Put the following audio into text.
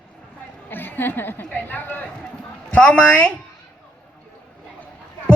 พร้อมไหม